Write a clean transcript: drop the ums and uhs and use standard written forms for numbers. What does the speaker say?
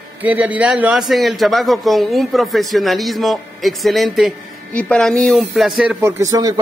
Que en realidad lo hacen el trabajo con un profesionalismo excelente y para mí un placer porque son.